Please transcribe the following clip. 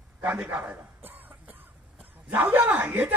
कांदे काढायला जाऊ द्या ना. येत्या.